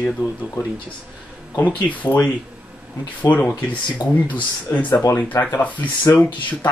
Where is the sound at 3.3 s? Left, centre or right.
Left.